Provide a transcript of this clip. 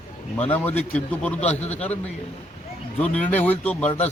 मनामध्ये किंतु परंतु असण्याचं कारण नाही आहे. जो निर्णय होईल तो मराठा.